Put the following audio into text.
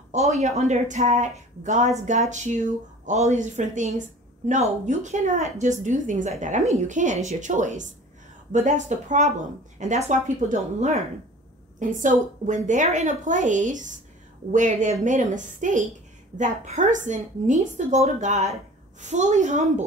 Oh, you're under attack. God's got you. All these different things. No, you cannot just do things like that. I mean, you can. It's your choice. But that's the problem. And that's why people don't learn. And so when they're in a place where they've made a mistake, that person needs to go to God fully humble.